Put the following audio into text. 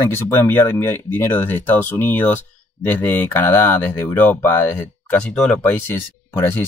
Que se puede enviar dinero desde Estados Unidos, desde Canadá, desde Europa, desde casi todos los países, por así